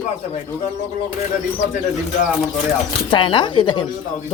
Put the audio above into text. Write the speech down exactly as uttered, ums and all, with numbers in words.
পারছে ভাই, ঢোকার লোক লোক এটা ডিম পারছে, এটা ডিমটা আমার ঘরে আছে। তাই না? এই দেখেন। তাও।